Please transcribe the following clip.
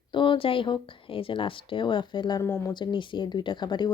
তো যাই হোক, এই যে লাস্টে ওয়াফেল আর মোমোজের নিচে এই দুইটা খাবারই।